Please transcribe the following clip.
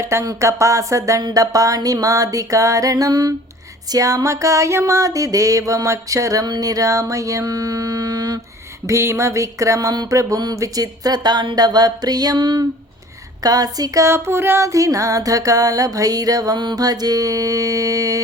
టంకపాసదండపాణిమాదికారణం శ్యామకాయమాదిదేవమక్షరం నిరామయం భీమవిక్రమం ప్రభుం విచిత్రతాండవప్రియం కాశికాపురాధినాథకాలభైరవం భజే.